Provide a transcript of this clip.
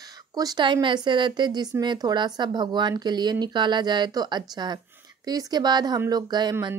कुछ टाइम ऐसे रहते जिसमें थोड़ा सा भगवान के लिए निकाला जाए तो अच्छा है। फिर इसके बाद हम लोग गए मंदिर।